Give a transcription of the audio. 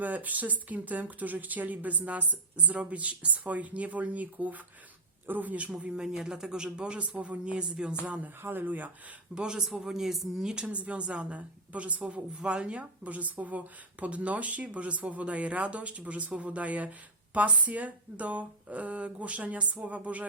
Wszystkim tym, którzy chcieliby z nas zrobić swoich niewolników, również mówimy nie, dlatego że Boże Słowo nie jest związane. Halleluja. Boże Słowo nie jest niczym związane. Boże Słowo uwalnia, Boże Słowo podnosi, Boże Słowo daje radość, Boże Słowo daje pasję do głoszenia Słowa Bożego.